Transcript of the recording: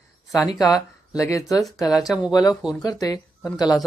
सानिका लगेचच कलाच्या मोबाईलवर फोन करते, पण कलाचा